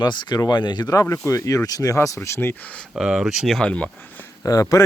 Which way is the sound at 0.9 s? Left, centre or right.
Left.